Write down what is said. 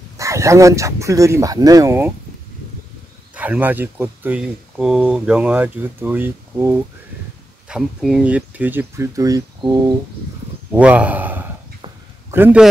다양한 잡풀들이 많네요. 달맞이꽃도 있고 명아주도 있고 단풍잎 돼지풀도 있고. 와, 그런데.